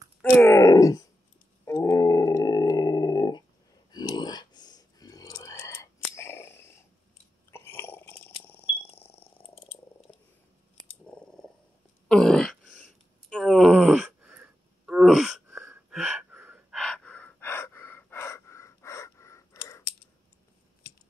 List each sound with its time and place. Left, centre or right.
0.2 s groan: centre
1.7 s roar: centre
3.9 s a sound: centre
8.8 s frog: left
10.1 s purr: centre
11.1 s a sound: centre
12.1 s wail: centre